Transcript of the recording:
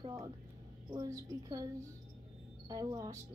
Prague was because I lost.